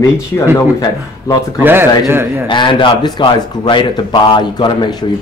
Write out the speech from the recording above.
Meet you. I know we've had lots of conversations. And this guy's great at the bar. You've got to make sure you